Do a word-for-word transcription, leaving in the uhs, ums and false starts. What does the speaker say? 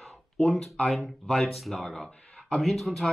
Und ein Walzlager. Am hinteren Teil